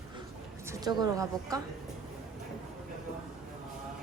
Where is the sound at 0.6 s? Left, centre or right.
Centre.